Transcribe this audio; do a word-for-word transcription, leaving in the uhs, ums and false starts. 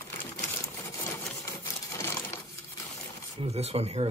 Ooh, this one here.